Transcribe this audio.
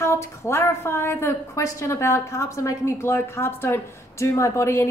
Helped clarify the question about carbs are making me bloat, carbs don't do my body any.